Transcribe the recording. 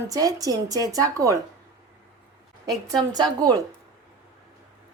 चमचे चिंचेचा कोळ, 1 चमचा गूळ.